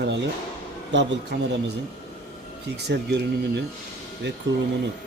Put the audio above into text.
Kameralı double kameramızın fiziksel görünümünü ve kurulumunu.